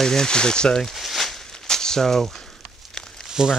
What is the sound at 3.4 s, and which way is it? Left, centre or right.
Speech, centre.